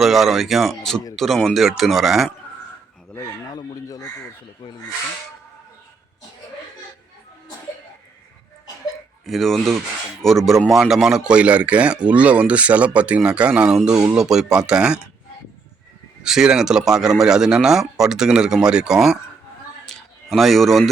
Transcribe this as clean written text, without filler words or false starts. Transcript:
பிரகாரம் வரைக்கும் சுற்றுறம் வந்து எடுத்துன்னு வரேன். அதில் என்னால் முடிஞ்ச அளவுக்கு ஒரு சில கோயிலுக்கு மட்டும். இது வந்து ஒரு பிரம்மாண்டமான கோயிலாக இருக்குது. உள்ளே வந்து சிலை பார்த்திங்கனாக்கா நான் வந்து உள்ளே போய் பார்த்தேன். ஸ்ரீரங்கத்தில் பார்க்குற மாதிரி அது என்னென்னா படுத்துக்குன்னு இருக்க மாதிரி இருக்கும். ஆனால் இவர் வந்து.